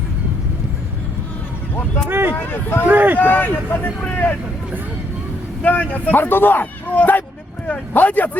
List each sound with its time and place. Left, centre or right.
2.0 s speech: right
2.3 s speech: left
2.8 s speech: right
3.2 s speech: left
5.6 s speech: left